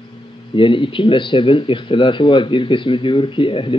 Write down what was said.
Yani iki mezhebin ihtilafı var. Bir kısmı diyor ki ehli